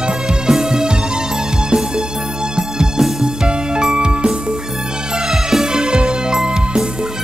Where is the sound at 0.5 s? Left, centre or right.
Centre.